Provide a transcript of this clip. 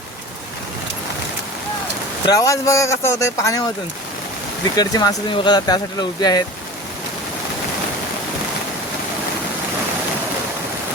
प्रवास बघा कसा होतोय पाण्यामधून. तिकडची माणसं तुम्ही बघा, त्यासाठी उभी आहेत.